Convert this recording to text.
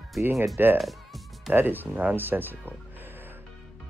Being a dad. That is nonsensical.